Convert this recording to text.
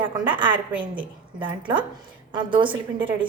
లేకుండా ఆరిపోయింది. దాంట్లో మనం దోశల పిండి రెడీ.